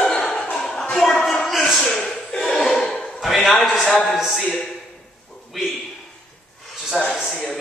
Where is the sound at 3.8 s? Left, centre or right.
Centre.